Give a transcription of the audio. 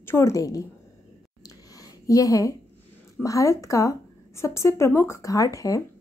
छोड़ देगी। यह भारत का सबसे प्रमुख घाट है।